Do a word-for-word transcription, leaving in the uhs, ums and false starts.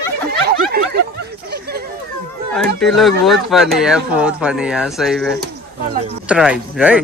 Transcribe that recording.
Aunty लोग बहुत funny है, बहुत फनी है सही में। Tribe, right?